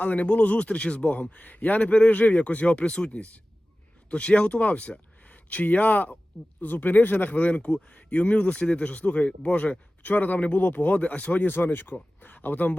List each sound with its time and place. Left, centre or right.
0.0 s speech: left
1.8 s speech: left
6.6 s speech: left
10.9 s speech: left
11.4 s speech: left
12.2 s a sound: left